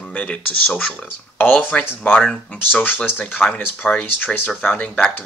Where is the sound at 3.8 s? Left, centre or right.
Centre.